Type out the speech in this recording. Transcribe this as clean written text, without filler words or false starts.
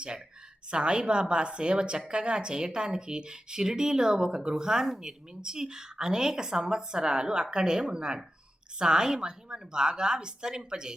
సాయిబాబా సేవ చక్కగా చేయటానికి షిరిడీలో ఒక గృహాన్ని నిర్మించి అనేక సంవత్సరాలు అక్కడే ఉన్నాడు. సాయి మహిమను బాగా విస్తరింపజేశాడు.